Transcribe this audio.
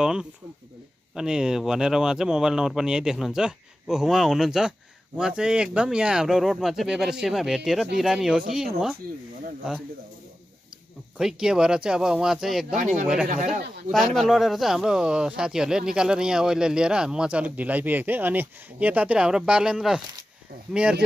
अनि भनेर उहाँ चाहिँ मोबाइल नम्बर पनि यहीँ देख्नुहुन्छ। उहाँ हुनुहुन्छ। उहाँ चाहिँ एकदम यहाँ हाम्रो रोडमा चाहिँ बेवारिसीमा भेटिएर बिरामी हो कि उहाँ खै के भएर चाहिँ अब उहाँ चाहिँ एकदम उ भइराख्नु भएको छ। पानीमा लडेर चाहिँ हाम्रो साथीहरूले निकालेर यहाँ अहिले लिएर म चाहिँ अलिक ढिलो आइपुगेको थिएँ। अनि यतातिर हाम्रो बालेन्द्र मेयरज्यू।